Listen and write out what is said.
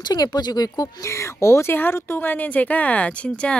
엄청 예뻐지고 있고, 어제 하루 동안은 제가 진짜